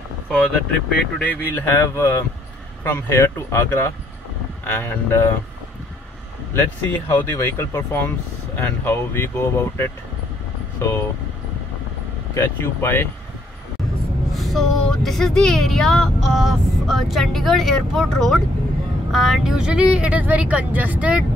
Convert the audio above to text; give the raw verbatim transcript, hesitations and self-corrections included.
For the trip A today, we'll have uh, from here to Agra, and uh, let's see how the vehicle performs and how we go about it. So catch you bye. So this is the area of uh, Chandigarh Airport Road, and usually it is very congested.